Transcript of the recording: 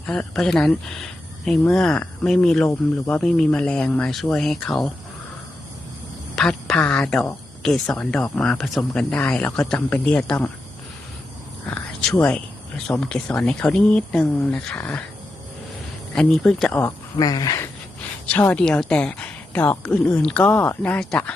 เพราะฉะนั้น ในเมื่อไม่มีลมหรือว่าไม่มีแมลงมาช่วยให้เขา พัดพาดอกเกสรดอกมาผสมกันได้เราก็จำเป็นที่จะต้อง ช่วยผสมเกสรให้เขานิดนึงนะคะ อันนี้เพิ่งจะออกมา ช่อเดียวแต่ดอกอื่นๆก็น่าจะ